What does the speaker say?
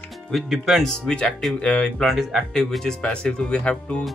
Which depends which active implant is active, which is passive. So we have to